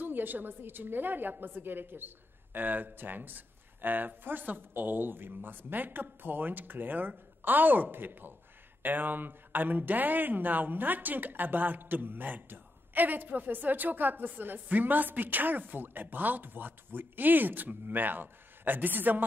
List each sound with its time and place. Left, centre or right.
0.0 s a woman's voice: right